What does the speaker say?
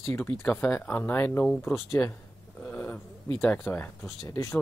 Stihl dopít kafe a najednou prostě, víte, jak to je, prostě, když